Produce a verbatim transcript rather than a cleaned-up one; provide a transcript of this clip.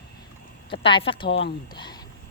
กระต่ายฟักทอง